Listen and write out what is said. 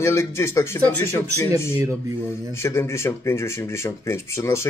Ale gdzieś tak 75. Zawsze się przyjemniej robiło, nie? 75, 85. Przy naszej